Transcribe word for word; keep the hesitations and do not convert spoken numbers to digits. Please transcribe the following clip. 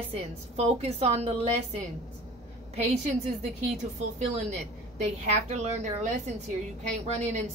Lessons. Focus on the lessons. Patience is the key to fulfilling it. They have to learn their lessons here. You can't run in and